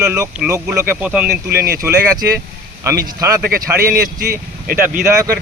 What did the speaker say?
লোকগুলোকে প্রথম দিন তুলে নিয়ে চলে গেছে। আমি থানা থেকে ছাড়িয়ে নিয়ে এসেছি। এটা বিধায়কের।